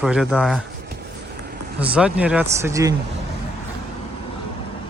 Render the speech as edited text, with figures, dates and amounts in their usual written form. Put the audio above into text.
Виглядає задній ряд сидінь.